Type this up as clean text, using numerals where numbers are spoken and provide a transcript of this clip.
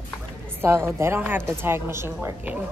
So they don't have the tag machine working.